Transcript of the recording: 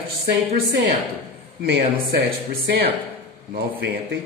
100% menos 7%, 93%.